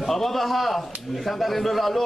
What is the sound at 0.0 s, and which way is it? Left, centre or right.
A man's voice, centre.